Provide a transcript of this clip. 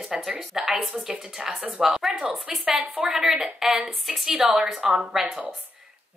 Dispensers. The ice was gifted to us as well. Rentals. We spent $460 on rentals.